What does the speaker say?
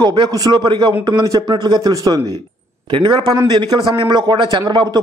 ఉభయకుశలోపరిగా ఉంటుందని చెప్పినట్లుగా తెలుస్తోంది. 2019 ఎన్నికల సమయంలో కూడా చంద్రబాబుతో